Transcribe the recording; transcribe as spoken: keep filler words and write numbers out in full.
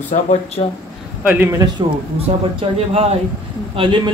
सा बच्चा, अली मेरा छोटू सा बच्चा, ले भाई, अली मेरा।